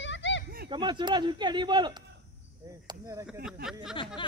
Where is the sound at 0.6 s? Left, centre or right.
Right.